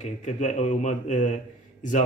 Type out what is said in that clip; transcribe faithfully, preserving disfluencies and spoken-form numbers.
کە دوای ئەوەی.